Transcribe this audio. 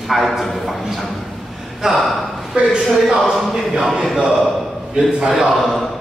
开整个反应腔体。那被吹到晶片表面的原材料呢？